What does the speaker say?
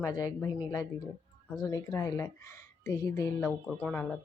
माझ्या एक बहिणीला दिले, अजून एक राहिलं आहे, तेही देईल लवकर कोणाला.